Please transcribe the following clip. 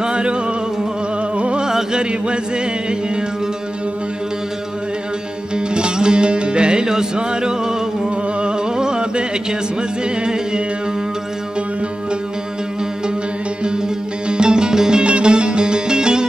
Saro xerîb wezê. De heylo saro bêkes wezê.